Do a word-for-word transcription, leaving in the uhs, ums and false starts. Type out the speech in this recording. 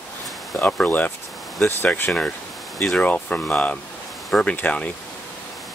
The upper left, this section, are these are all from uh, Bourbon County.